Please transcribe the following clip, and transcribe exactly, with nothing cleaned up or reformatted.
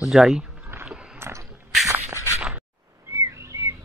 যাই।